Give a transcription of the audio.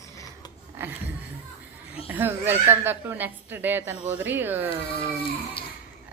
Welcome back to next day ಅಂತ ಅನ್ಬೋದು ರೀ.